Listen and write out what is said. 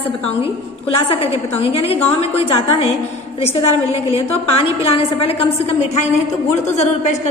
से बताऊंगी, खुलासा करके बताऊंगी। यानी कि गांव में कोई जाता है रिश्तेदार मिलने के लिए तो पानी पिलाने से पहले कम से कम मिठाई नहीं तो गुड़ तो जरूर पेश।